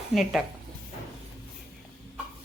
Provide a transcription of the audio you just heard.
नीट टाक.